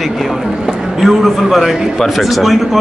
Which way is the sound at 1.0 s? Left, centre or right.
Centre.